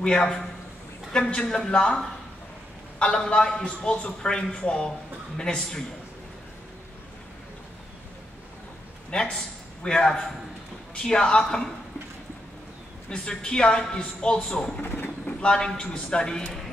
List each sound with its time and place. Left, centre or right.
0.0 s a woman's voice: centre
3.0 s a man's voice: centre
9.1 s a woman's voice: centre
13.1 s a woman's voice: centre